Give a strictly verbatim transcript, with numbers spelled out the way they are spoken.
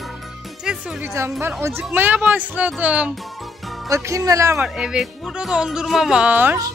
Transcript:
Bir şey söyleyeceğim. Ben acıkmaya başladım. Bakayım neler var. Evet, burada dondurma var.